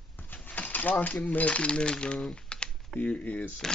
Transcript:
Locking mechanism. Here is some